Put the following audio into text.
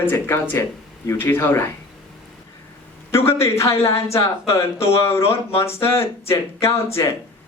797 อยู่ที่เท่าไหร่ Ducati Thailand จะเปิดตัวรถ Monster 797